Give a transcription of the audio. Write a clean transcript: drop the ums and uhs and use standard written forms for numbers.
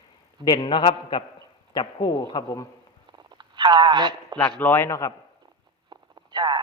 เด่นเนาะครับกับจับคู่ครับผม ค่ะ และหลักร้อยเนาะครับ จ้ะ